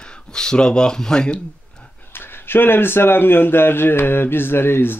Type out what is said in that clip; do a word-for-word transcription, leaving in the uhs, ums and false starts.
Kusura bakmayın. Şöyle bir selam gönder e, bizleri.